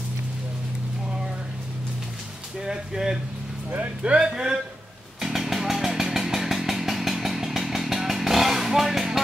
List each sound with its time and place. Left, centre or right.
2.6 s speech: centre
4.0 s speech: right
4.3 s speech: centre
5.2 s motorcycle: centre
6.1 s chainsaw: centre